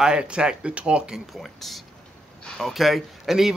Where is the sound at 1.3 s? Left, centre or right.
Centre.